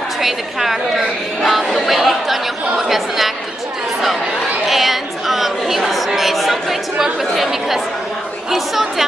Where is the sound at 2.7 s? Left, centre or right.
Centre.